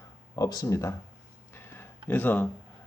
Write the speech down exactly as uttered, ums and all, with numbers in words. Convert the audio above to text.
없습니다. 그래서.